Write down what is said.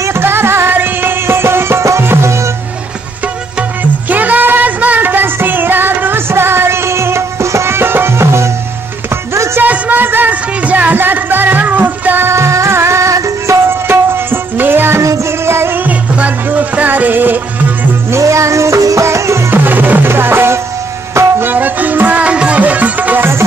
قراری، که غیر از من کسی را دوست داری. دو چشم از خجالت برم افتاد، میان گریه خود گفتاری، میان گریه خود گفتاری. یارکی من ہے.